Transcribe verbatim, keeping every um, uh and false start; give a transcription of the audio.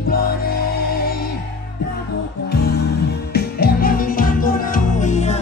Implorei pra voltar. Ela me matou na unha.